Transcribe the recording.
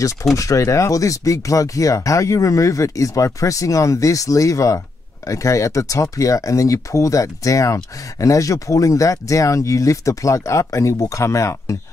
Just pull straight out. For this big plug here, how you remove it is by pressing on this lever, okay, at the top here, and then you pull that down. And as you're pulling that down, you lift the plug up and it will come out.